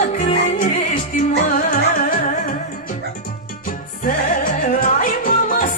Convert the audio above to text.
Crești, mă. Să ai mamă.